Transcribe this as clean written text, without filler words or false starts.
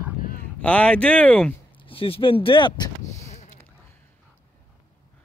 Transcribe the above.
I do. She's been dipped.